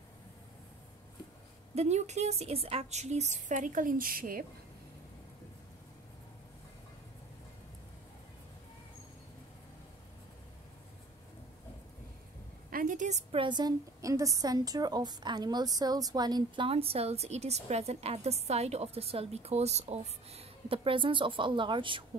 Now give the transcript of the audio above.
The nucleus is actually spherical in shape. And it is present in the center of animal cells, while in plant cells it is present at the side of the cell because of the presence of a large